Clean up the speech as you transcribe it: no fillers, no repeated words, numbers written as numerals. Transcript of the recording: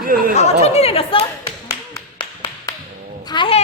아, 천이 내렸어? 다 해.